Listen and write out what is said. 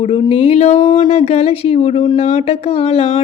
నీలోన గల శివుడు నాటకాల.